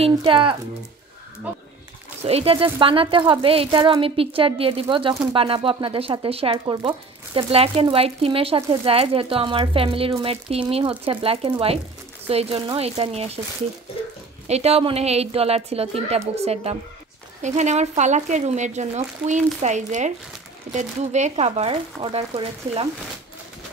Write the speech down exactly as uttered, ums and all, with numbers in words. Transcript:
তিনটা। সো এটা জাস্ট বানাতে হবে, এটারও আমি পিকচার দিয়ে দিব, যখন বানাবো আপনাদের সাথে শেয়ার করব। এটা black and white থিমের সাথে যায়, যেহেতু আমার ফ্যামিলি রুমের থিমই হচ্ছে black and white, so এই জন্য এটা নিয়ে এসেছি। এটাও মনে হয় এইট ডলার ছিল তিনটা বুকসের দাম। এখানে আমার ফালাকের রুমের জন্য কুইন সাইজের এটা ডুভে কাভার অর্ডার করেছিলাম।